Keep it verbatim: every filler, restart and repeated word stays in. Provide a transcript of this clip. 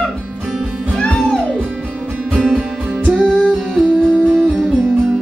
Do-do-do-do.